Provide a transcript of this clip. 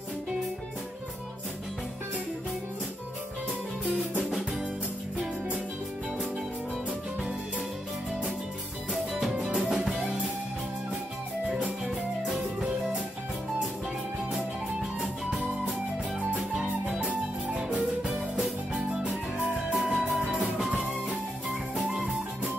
(no speech)